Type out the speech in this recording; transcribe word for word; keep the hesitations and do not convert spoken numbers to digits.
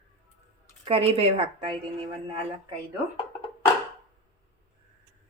ಕರಿಬೇವು ಹಾಕ್ತಾಯಿದ್ದೀನಿ ಒಂದು ನಾಲ್ಕೈದು.